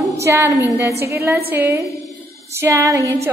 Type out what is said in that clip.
ચાર મીંડા છે. કેટલા છે? ચાર. અહીંયા.